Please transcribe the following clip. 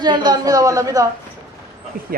చేయండి దాని మీద, వాళ్ళ మీద.